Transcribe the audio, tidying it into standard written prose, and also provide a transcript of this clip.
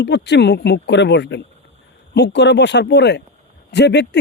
পশ্চিম মুখ মুখ করে বসবেন। মুখ করে বসার পরে যে ব্যক্তি